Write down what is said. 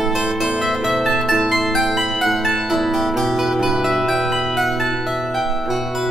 (no speech)